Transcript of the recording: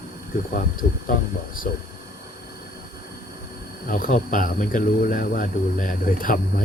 คือความถูกต้องเหมาะสม เอาเข้าป่ามันก็รู้แล้วว่าดูแลโดยธรรมไหม